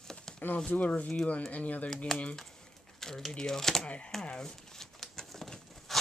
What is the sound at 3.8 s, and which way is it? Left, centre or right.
Speech, left.